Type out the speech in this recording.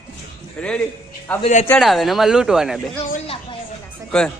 Ready, આ બધા ચડાવે ને અમારે લૂંટવાના બે. ઓલા ભાઈ ઓલા. કોઈ.